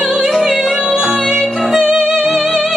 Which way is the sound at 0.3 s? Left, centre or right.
Centre.